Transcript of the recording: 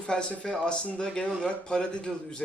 Felsefe aslında genel olarak paradiddle.